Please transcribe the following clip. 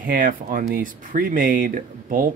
Half on these pre-made bulk.